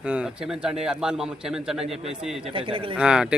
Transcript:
క్షమించండి అభిమానులు, మమ్మల్ని క్షమించండి అని చెప్పేసి చెప్పేశారు.